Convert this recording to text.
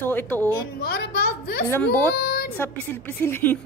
So, ito oh. And what about this Lambot. One? Sa pisil-pisilin.